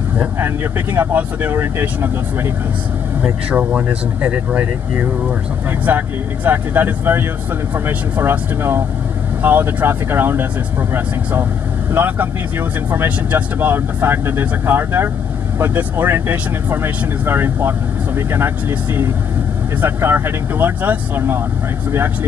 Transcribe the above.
And you're picking up also the orientation of those vehicles. Make sure one isn't headed right at you or something. Exactly, exactly. That is very useful information for us to know how the traffic around us is progressing. So a lot of companies use information just about the fact that there's a car there, but this orientation information is very important. So we can actually see, is that car heading towards us or not, right? So we actually